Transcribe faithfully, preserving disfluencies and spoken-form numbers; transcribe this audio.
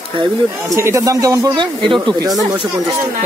হ্যাঁ, এগুলো। আচ্ছা, এটার দাম কেমন পড়বে? এটাও টু পিস। এটা হলো নয়শো পঞ্চাশ টাকা।